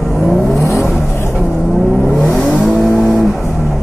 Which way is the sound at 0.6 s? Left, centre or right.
Left.